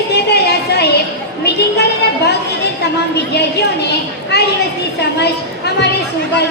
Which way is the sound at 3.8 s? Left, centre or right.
Left.